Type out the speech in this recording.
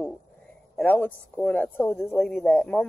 And I went to school and I told this lady that my